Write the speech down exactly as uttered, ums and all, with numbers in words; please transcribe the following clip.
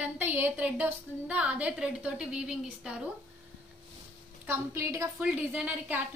అంతా ఏ థ్రెడ్ వస్తుందో అదే థ్రెడ్ తోటి వీవింగ్ ఇస్తారు. కంప్లీట్ గా full designer.